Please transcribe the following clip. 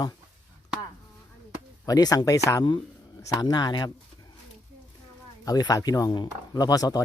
ค่ะ วันนี้สั่งไปสามหน้านะครับ เอาไปฝากพี่น้องรพสต.